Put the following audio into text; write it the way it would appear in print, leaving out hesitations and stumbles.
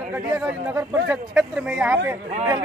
नरकटियागंज नगर परिषद क्षेत्र में यहाँ पे।